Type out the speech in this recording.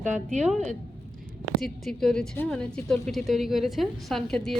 দাদিও চিত্তি করেছে, মানে চিতল পিঠে তৈরি করেছে, সানকে দিয়ে।